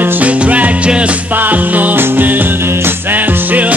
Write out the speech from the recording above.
You drag just 5 more minutes and she'll.